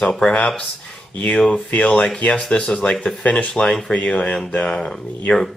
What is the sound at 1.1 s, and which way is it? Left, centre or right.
Speech, left.